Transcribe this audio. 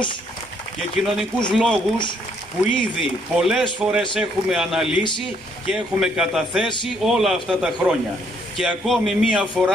Και κοινωνικούς λόγους που ήδη πολλές φορές έχουμε αναλύσει και έχουμε καταθέσει όλα αυτά τα χρόνια. Και ακόμη μία φορά.